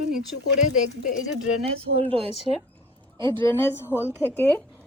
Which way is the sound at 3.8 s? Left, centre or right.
Centre.